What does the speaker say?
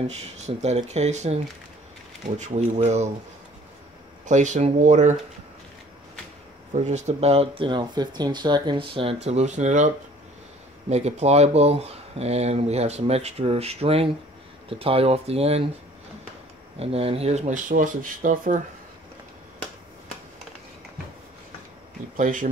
Synthetic casing, which we will place in water for just about, 15 seconds, and to loosen it up, make it pliable. And we have some extra string to tie off the end. And then here's my sausage stuffer. You place your